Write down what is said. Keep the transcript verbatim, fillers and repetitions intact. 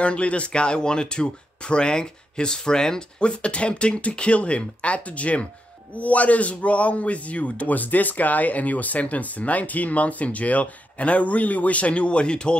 Apparently this guy wanted to prank his friend with attempting to kill him at the gym. What is wrong with you? It was this guy, and he was sentenced to nineteen months in jail, and I really wish I knew what he told.